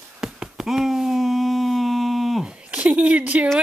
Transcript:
Can you do